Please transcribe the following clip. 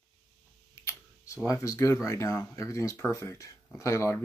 So life is good right now. Everything's perfect. I play a lot of